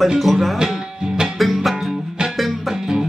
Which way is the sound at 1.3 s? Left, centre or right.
Centre.